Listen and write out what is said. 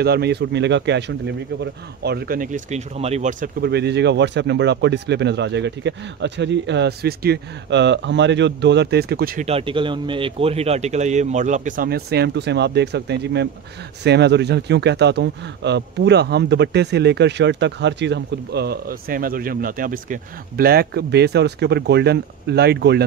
हज़ार में ये सूट मिलेगा cash on delivery के ऊपर। ऑर्डर करने के लिए स्क्रीनशॉट हमारी व्हाट्सएप के ऊपर भेज दीजिएगा, व्हाट्सएप नंबर आपको डिस्प्ले पे नजर आ जाएगा, ठीक है। अच्छा जी, स्विस की हमारे जो 2023 के कुछ हिट आर्टिकल हैं उनमें एक और हिट आर्टिकल है, ये मॉडल आपके सामने same to same आप देख सकते हैं जी। मैं same as original क्यों कहता आता हूँ, पूरा हम दुपट्टे से लेकर शर्ट तक हर चीज़ हम खुद same as original बनाते हैं। अब इसके ब्लैक बेस है और उसके ऊपर golden, light golden.